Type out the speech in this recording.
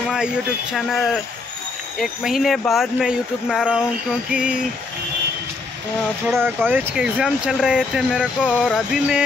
My YouTube channel. एक महीने बाद मैं यूट्यूब में आ रहा हूँ क्योंकि थोड़ा कॉलेज के एग्ज़ाम चल रहे थे मेरे को, और अभी मैं।